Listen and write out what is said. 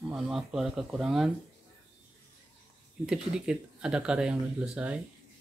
Mohon maaf kalau ada kekurangan. Intip sedikit, ada karya yang belum selesai.